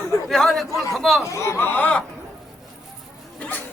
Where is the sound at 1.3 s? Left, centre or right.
Left.